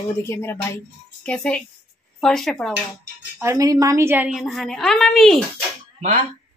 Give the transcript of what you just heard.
वो देखिए मेरा भाई कैसे फर्श पे पड़ा हुआ है। और मेरी मामी जा रही है नहाने। आ मामी। माँ।